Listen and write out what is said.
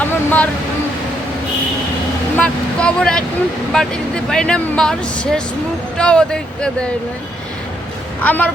আমার মার কবর এক মিনিট মাটি দিতে পারি না, মার শেষ মুখটাও দেখতে দেয় না। আমার।